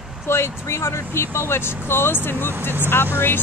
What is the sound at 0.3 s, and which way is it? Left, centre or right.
Speech, left.